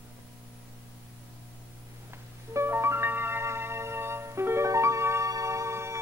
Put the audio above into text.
(no speech)